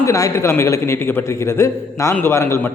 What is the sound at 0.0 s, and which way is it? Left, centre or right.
A man's voice, left.